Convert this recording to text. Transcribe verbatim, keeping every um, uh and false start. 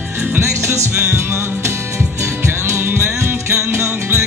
Nichts ist für immer, kein Moment, kein Augenblick.